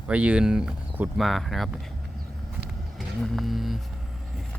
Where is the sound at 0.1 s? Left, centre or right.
Right.